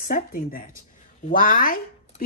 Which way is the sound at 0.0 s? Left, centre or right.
Left.